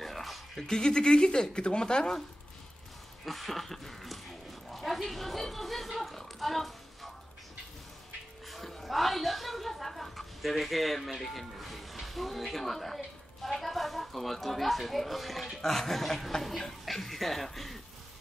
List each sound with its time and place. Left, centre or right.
0.0 s music: centre
0.6 s speech: centre
3.3 s dog: centre
8.5 s a woman's voice: centre